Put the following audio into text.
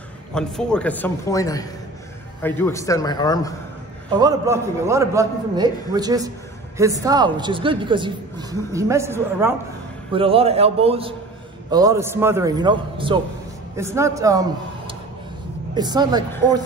On footwork, at some point, I do extend my arm. A lot of blocking from Nick, which is his style, which is good because he messes around with a lot of elbows, a lot of smothering, you know? So it's not like